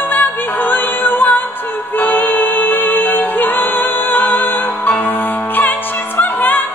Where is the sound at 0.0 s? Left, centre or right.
Left.